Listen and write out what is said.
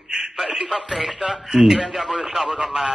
Si fa festa e andiamo il sabato a mare.